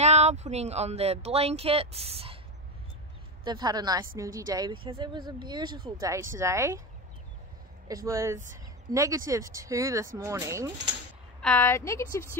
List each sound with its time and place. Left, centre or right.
0.0 s speech: right
3.4 s speech: centre
7.9 s speech: centre
11.4 s a woman's voice: centre